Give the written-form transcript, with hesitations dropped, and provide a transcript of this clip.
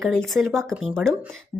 செல்வாக்கு மேம்படும்.